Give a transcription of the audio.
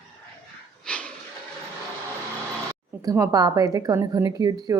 ఇంకా మా పాప అయితే కొన్ని కొన్ని క్యూట్ క్యూట్.